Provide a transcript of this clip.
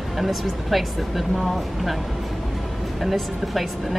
And this was the place that the And this is the place that the